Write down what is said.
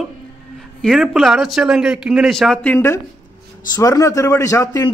இடுப்பில் அரைச்சலங்கை கிங்கிணி சாத்திண்டு, ஸ்வர்ண திருவடி சாத்திண்டு.